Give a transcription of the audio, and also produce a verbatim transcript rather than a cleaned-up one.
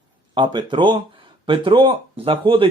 А Петро, Петро заходить.